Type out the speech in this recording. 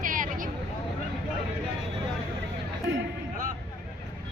ഇറങ്ങി.